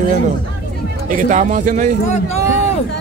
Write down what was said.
Viendo. ¿Y qué estábamos haciendo ahí?